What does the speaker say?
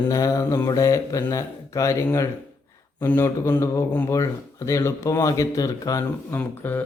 പിന്നെ നമ്മുടെ കാര്യങ്ങൾ മുന്നോട്ട് കൊണ്ടുപോകുമ്പോൾ അത് എളുപ്പമാക്കി തീർക്കാനും നമുക്ക്.